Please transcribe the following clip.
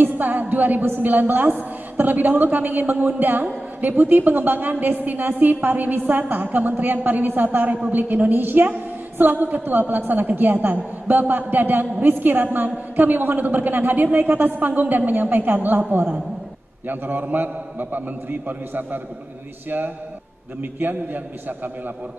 Pariwisata 2019. Terlebih dahulu kami ingin mengundang Deputi Pengembangan Destinasi Pariwisata Kementerian Pariwisata Republik Indonesia selaku Ketua Pelaksana Kegiatan, Bapak Dadang Rizky Ratman. Kami mohon untuk berkenan hadir naik ke atas panggung dan menyampaikan laporan. Yang terhormat Bapak Menteri Pariwisata Republik Indonesia, demikian yang bisa kami laporkan.